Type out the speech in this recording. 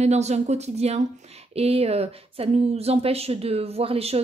Dans un quotidien et ça nous empêche de voir les choses.